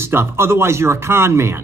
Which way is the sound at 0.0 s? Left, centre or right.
Right.